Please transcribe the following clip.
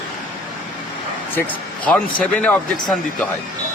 Form 7-এ objection দিতে হয়।